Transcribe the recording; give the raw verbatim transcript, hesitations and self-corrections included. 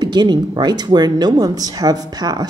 Beginning, right, where no months have passed.